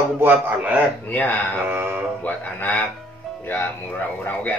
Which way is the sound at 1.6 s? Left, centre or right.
Right.